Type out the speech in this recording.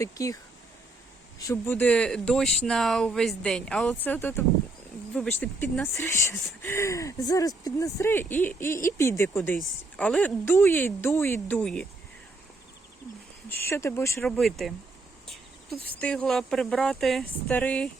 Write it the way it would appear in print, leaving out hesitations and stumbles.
Таких, що буде дощ на увесь день. А оце от, вибачте, піднасре щас. Зараз піднасре і піде кудись. Але дує й дує, дує. Що ти будеш робити? Тут встигла прибрати старий.